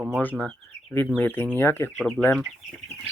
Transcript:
Можна відмити, ніяких проблем.